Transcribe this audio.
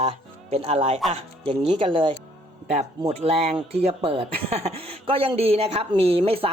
เป็นอะไรอ่ะอย่างนี้กันเลย แบบหมดแรงที่จะเปิด ก็ยังดีนะครับ มีไม่ซ้ำ